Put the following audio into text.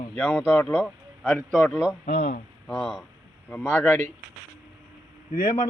జామ తోటలో, అరటి తోటలో, మాగాడి. ఇది ఏ మండలం?